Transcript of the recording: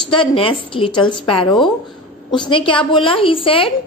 The nest, little sparrow. उसने क्या बोला? He said,